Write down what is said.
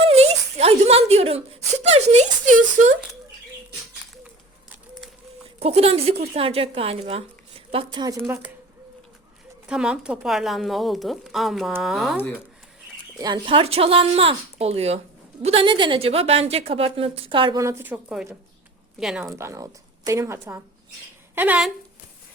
Ne Ay duman diyorum. Sütlaç ne istiyorsun? Kokudan bizi kurtaracak galiba. Bak Tacım bak. Tamam, toparlanma oldu ama Dağılıyor. Yani parçalanma oluyor. Bu da neden acaba? Bence kabartma karbonatı çok koydum. Gene ondan oldu. Benim hatam. Hemen.